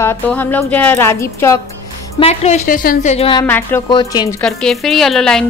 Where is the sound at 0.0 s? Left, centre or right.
Centre.